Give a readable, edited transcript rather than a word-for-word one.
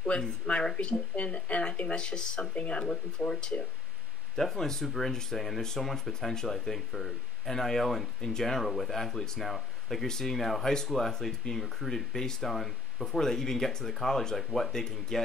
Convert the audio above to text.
with my reputation. And I think that's just something I'm looking forward to. Definitely super interesting, and there's so much potential, I think, for NIL in general with athletes now. Like you're seeing now high school athletes being recruited based on, before they even get to the college, like what they can get.